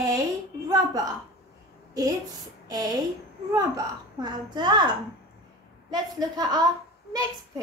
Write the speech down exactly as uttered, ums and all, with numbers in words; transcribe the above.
A rubber. It's a rubber. Well done. Let's look at our next picture.